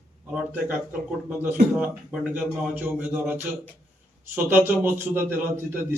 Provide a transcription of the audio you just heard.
मला वाटतं एक अक्कलकोटमधला सुद्धा बंडगर नावाच्या उमेदवाराचं स्वतःचं मत सुद्धा त्याला तिथं.